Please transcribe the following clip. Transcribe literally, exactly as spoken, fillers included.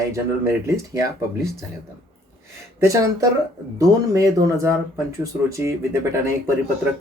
General merit list ह्या publish झाल्या होत्या. त्याच्यानंतर दोन मे दोन हजार पंचवीस रोजी विद्यापीठाने एक परिपत्रक.